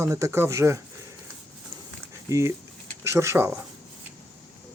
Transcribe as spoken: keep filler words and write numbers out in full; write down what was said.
Не така вже і шершава.